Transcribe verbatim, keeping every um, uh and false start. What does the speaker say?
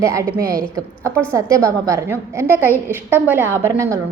അടിമയായിരിക്കും. അപ്പോൾ സത്യഭാമ പറഞ്ഞു, എന്റെ കയ്യിൽ ഇഷ്ടം പോലെ ആഭരണങ്ങളുണ്ട്.